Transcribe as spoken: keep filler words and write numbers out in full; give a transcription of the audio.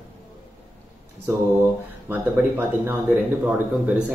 So மற்றபடி பார்த்தீங்கன்னா வந்து ரெண்டு ப்ராடக்ட்டும் பெருசாக.